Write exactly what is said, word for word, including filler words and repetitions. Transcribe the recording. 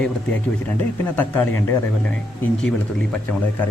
വൃത്തിയാക്കി വെച്ചിട്ടുണ്ട്. പിന്നെ തക്കാളിയുണ്ട്, അതേപോലെ ഇഞ്ചി, വെളുത്തുള്ളി, പച്ചമുളക്, കറി.